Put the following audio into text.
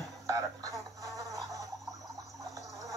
At a.